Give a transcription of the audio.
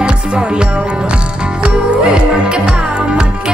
For you.